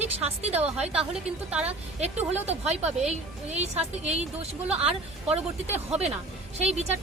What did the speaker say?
শাস্তি দেওয়া হয় তাহলে কিন্তু তারা একটু হলেও তো ভয় পাবে, এই শাস্তি, এই দোষগুলো আর পরবর্তীতে হবে না। সেই বিচার।